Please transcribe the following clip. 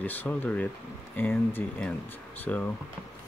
Solder it in the end. So.